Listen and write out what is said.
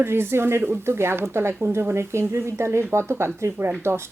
রিজিয়নের উদ্যোগে আগরতলায় কুঞ্জবনের কেন্দ্রীয় বিদ্যালয়ে গতকাল ত্রিপুরার 10